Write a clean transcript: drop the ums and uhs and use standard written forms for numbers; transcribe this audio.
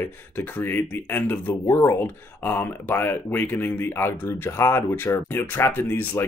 To create the end of the world by awakening the Ogdru Jihad, which are, you know, trapped in these like